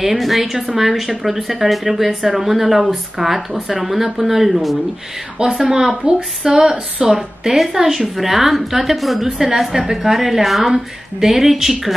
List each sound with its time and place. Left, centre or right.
0.2 s a woman's voice: centre
9.8 s a woman's voice: centre
10.1 s a woman's voice: centre